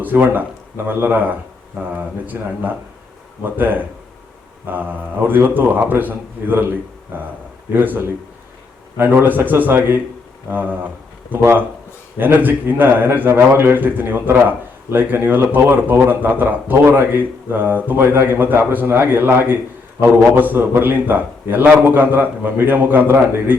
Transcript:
ಶಿವಣ್ಣ ನಮ್ಮೆಲ್ಲರ ನೆಚ್ಚಿನ ಅಣ್ಣ. ಮತ್ತು ಅವ್ರದ್ದು ಇವತ್ತು ಆಪ್ರೇಷನ್ ಇದರಲ್ಲಿ US ಅಲ್ಲಿ. ಆ್ಯಂಡ್ ಒಳ್ಳೆ ಸಕ್ಸಸ್ ಆಗಿ ತುಂಬ ಎನರ್ಜಿ, ಇನ್ನು ಎನರ್ಜಿ, ನಾವು ಯಾವಾಗಲೂ ಹೇಳ್ತಿರ್ತೀನಿ ಒಂಥರ ಲೈಕ್ ನೀವೆಲ್ಲ ಪವರ್ ಪವರ್ ಅಂತ, ಆ ಥರ ಪವರ್ ಆಗಿ ತುಂಬ ಇದಾಗಿ ಮತ್ತೆ ಆಪ್ರೇಷನ್ ಆಗಿ ಎಲ್ಲ ಆಗಿ ಅವರು ವಾಪಸ್ ಬರಲಿ ಅಂತ ಎಲ್ಲರ ಮುಖಾಂತರ, ನಿಮ್ಮ ಮೀಡಿಯಾ ಮುಖಾಂತರ ಆ್ಯಂಡ್ ಇಡೀ.